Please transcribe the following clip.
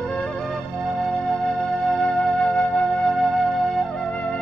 (no speech)